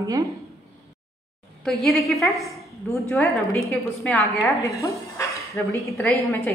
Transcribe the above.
तो ये देखिए फ्रेंड्स, दूध जो है रबड़ी के उसमें आ गया है, बिल्कुल रबड़ी की तरह ही हमें चाहिए।